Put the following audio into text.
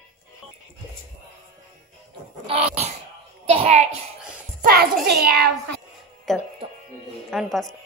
That hurt. Pause the video. Go. Unpause.